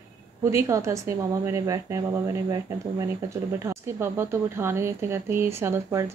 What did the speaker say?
खुद ही कहा था इसने, मामा मैंने बैठना है, बाबा मैंने बैठना है, तो मैंने कहा चलो बैठा। उसके बाबा तो बैठाने थे, कहते हैं ये सियादत पड़।